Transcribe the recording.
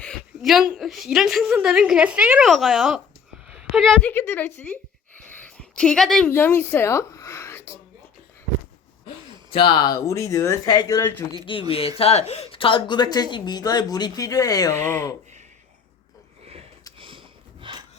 이런 생선들은 그냥 생으로 먹어요. 하지만 세균 들어있으니 개가 될 위험이 있어요. 자, 우리는 세균을 죽이기 위해선 1972도의 물이 필요해요.